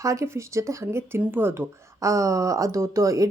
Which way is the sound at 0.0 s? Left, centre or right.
Right.